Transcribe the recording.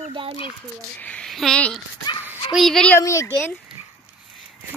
Down the hill. Hey. Will you video me again?